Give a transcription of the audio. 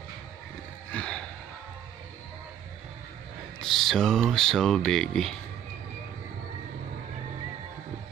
It's so, so big.